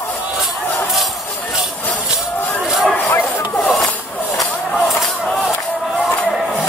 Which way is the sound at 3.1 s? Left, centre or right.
Left.